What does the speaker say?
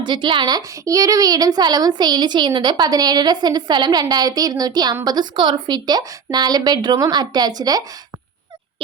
ബഡ്ജറ്റിലാണ് ഈ ഒരു വീടും സ്ഥലവും സെയിൽ ചെയ്യുന്നത്. 17.5 സെൻറ്റ് സ്ഥലം, 2250 സ്ക്വയർ ഫീറ്റ്, നാല് ബെഡ്റൂമും അറ്റാച്ച്ഡ്.